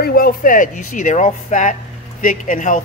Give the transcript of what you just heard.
Very well fed. You see, they're all fat, thick, and healthy.